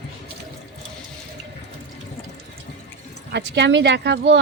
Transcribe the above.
আজকে আমি দেখাবো।